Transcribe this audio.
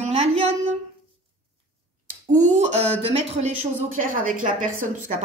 La lionne. Ou de mettre les choses au clair avec la personne, parce qu'apparemment